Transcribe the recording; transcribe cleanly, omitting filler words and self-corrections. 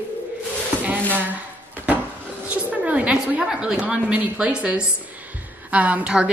And it's just been really nice. We haven't really gone many places. Target.